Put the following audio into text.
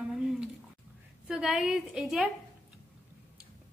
So guys, এই যে।